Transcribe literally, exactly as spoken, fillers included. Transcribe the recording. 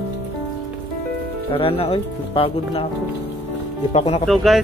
Tara na oy, napagod na ako. Di pa ako naka- So guys,